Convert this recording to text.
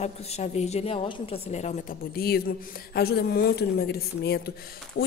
Sabe que o chá verde ele é ótimo para acelerar o metabolismo, ajuda muito no emagrecimento. O